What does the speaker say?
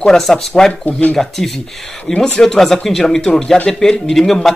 Gukora subscribe ku Mpinga TV. Uyu munsi rero turaza kwinjira mu itorero rya ADEPR, ni rimwe mu.